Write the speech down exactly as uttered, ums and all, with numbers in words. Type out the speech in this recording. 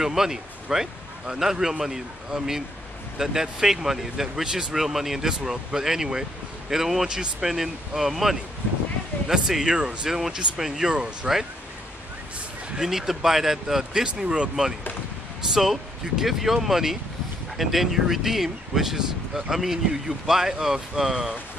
Money, right? Uh, not real money. I mean, that, that fake money, that which is real money in this world. But anyway, they don't want you spending uh, money. Let's say euros. They don't want you to spend euros, right? You need to buy that uh, Disney World money. So you give your money, and then you redeem, which is, uh, I mean, you, you buy a, uh,